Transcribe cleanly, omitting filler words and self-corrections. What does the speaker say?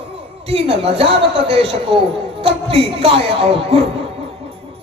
तीन लजावत देश को, कपटी काय और गुरु.